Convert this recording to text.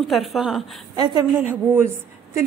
طرفها، تعمل لها بوز.